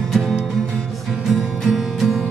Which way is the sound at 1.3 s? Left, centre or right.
Centre.